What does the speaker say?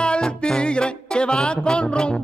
Al tigre que va con rumbo.